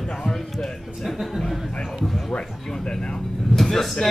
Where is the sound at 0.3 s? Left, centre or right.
Centre.